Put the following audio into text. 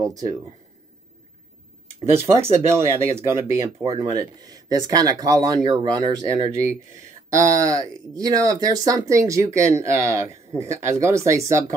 Too. This flexibility, I think, is going to be important when this kind of call on your runners energy. You know, if there's some things you can, I was going to say subconsciously.